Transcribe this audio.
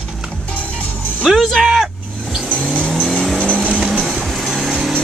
Loser!